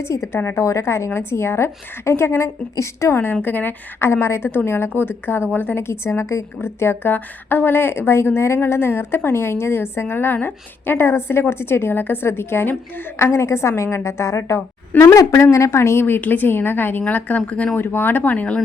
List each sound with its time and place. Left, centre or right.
0.0 s a woman's voice: left
3.4 s a woman's voice: left
17.7 s speech: left